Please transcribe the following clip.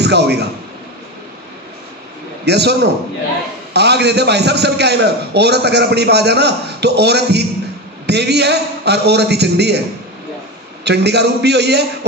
किसका होगा? यस और नो? आग देते भाई साहब सब क्या है। औरत अगर अपनी पा जाना तो औरत ही देवी है और औरत ही चंडी है। चंडी का रूप भी वही है।